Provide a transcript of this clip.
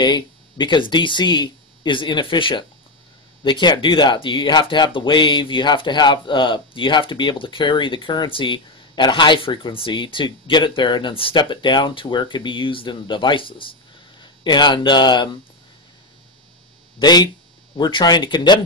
Because DC is inefficient. They can't do that. You have to have the wave. You have to be able to carry the currency at a high frequency to get it there and then step it down to where it could be used in the devices. And they were trying to condemn